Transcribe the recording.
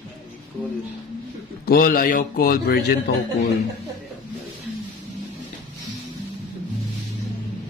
Cool. Cool, ayaw cool. Virgin pa ko cool.